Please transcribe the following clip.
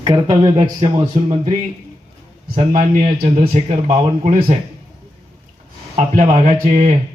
कर्तव्यदक्ष महसूल मंत्री सन्माननीय चंद्रशेखर बावनकुळे साहेब, आपल्या भागाचे.